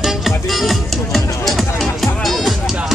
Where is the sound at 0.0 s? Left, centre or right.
Centre.